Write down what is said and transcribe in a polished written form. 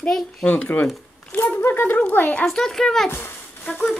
Дай. Вон, открывай. Я только другой. А что открывать? Какую?